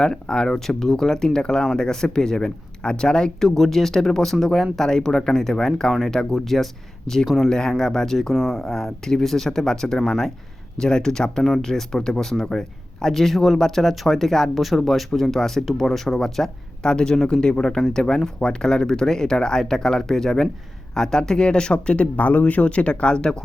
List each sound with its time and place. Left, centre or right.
0.0 s speech: centre
3.5 s speech: centre